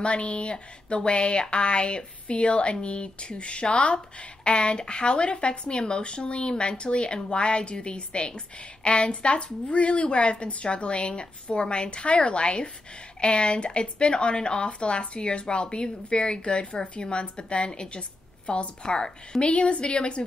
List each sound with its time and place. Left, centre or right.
0.0 s a woman's voice: left
19.4 s speech: left